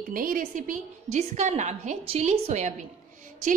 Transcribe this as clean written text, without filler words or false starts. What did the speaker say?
एक नई रेसिपी जिसका नाम है चिली सोयाबीन।